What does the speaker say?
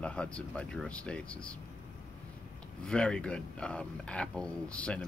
The Hudson by Drew Estates is very good. Apple, cinnamon.